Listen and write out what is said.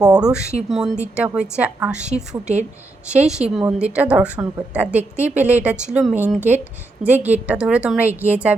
বড় শিব মন্দিরটা হয়েছে 80 ফুটের, সেই শিব মন্দিরটা দর্শন করতে। আর দেখতেই পেলে এটা ছিল মেইন গেট, যে গেটটা ধরে তোমরা এগিয়ে যাবে।